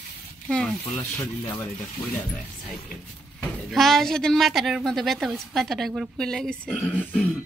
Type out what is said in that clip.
হ্যাঁ, পোলার শরীরে আবার এটা পড়ে যায় সাইকেল। হ্যাঁ, সেদিন মাথাটার মধ্যে ব্যথা হয়েছে, মাথাটা একবার ফুলে গেছে।